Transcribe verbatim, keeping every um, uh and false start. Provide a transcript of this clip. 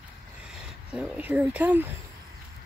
So here we come.